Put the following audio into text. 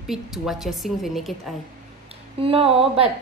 Speak to what you're seeing with the naked eye. No, but.